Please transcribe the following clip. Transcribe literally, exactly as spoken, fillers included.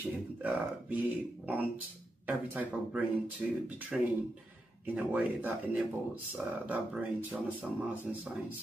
Uh, we want every type of brain to be trained in a way that enables uh, that brain to understand maths and science.